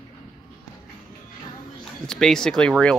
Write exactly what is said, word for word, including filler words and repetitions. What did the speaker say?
It's basically real.